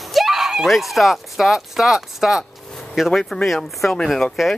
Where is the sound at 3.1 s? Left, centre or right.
Centre.